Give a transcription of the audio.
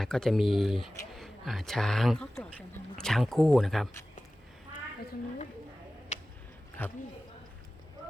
ก็จะมี ช้าง เขาจอดกันทาง ช้างคู่นะครับ ไปทางนู้น ครับ